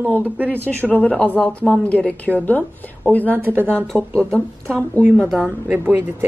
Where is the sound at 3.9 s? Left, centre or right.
Centre.